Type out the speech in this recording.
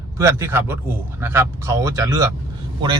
เพื่อนที่ขับรถอู่นะครับ เขาจะเลือกผู้โดย